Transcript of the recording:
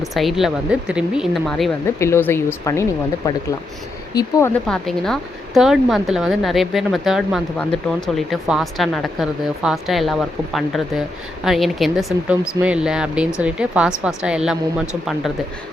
சைடில் வந்து திரும்பி இந்த மாதிரி வந்து பில்லோஸை யூஸ் பண்ணி நீங்கள் வந்து படுக்கலாம். இப்போது வந்து பார்த்தீங்கன்னா தேர்ட் மந்தில் வந்து நிறைய பேர் நம்ம தேர்ட் மந்த் வந்துட்டோம்னு சொல்லிட்டு ஃபாஸ்ட்டாக நடக்கிறது, ஃபாஸ்ட்டாக எல்லா ஒர்க்கும் பண்ணுறது, எனக்கு எந்த சிம்டம்ஸுமே இல்லை அப்படின்னு சொல்லிட்டு ஃபாஸ்ட்டாக எல்லா மூமெண்ட்ஸும் பண்ணுறது.